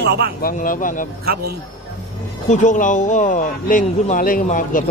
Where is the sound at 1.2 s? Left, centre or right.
Right.